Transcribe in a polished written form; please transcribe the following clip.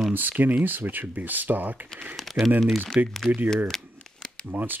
Skinnies, which would be stock, and then these big Goodyear monster.